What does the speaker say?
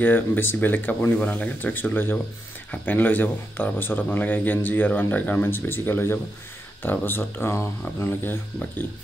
বেছি বেলেগ কাপোৰ নিব নালাগে, ট্ৰেকছুট লৈ যাব, হাফ পেণ্ট লৈ যাব। তাৰপাছত আপোনালোকে গেঞ্জি আৰু আণ্ডাৰ গাৰ্মেণ্টছ বেছিকৈ লৈ যাব। তাৰপাছত আপোনালোকে বাকী।